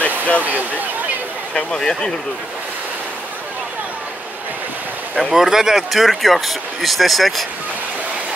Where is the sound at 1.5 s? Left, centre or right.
Centre.